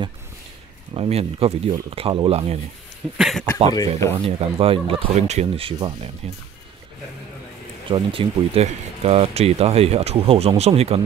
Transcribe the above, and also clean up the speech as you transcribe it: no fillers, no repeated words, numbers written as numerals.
Lai mi hian ka video thla lo la nge ni a park ve deuh ania kan va in la thawveng thin ani Shiva nen hian. Chuanin thingpui te ka treat a, hei a thu ho zawng zawng hi kan.